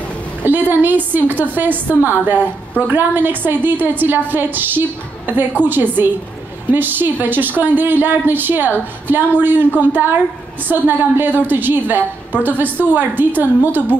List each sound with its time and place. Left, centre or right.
0.4 s a woman's voice: right